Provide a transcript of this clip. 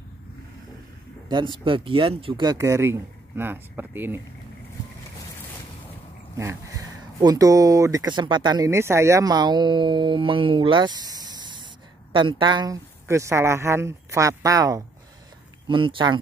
Dan sebagian juga garing. Nah, seperti ini. Nah, untuk di kesempatan ini saya mau mengulas tentang kesalahan fatal mencangkul.